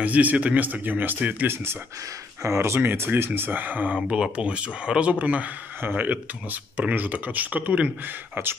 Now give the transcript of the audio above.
Здесь это место, где у меня стоит лестница. Разумеется, лестница была полностью разобрана. Это у нас промежуток отштукатурен.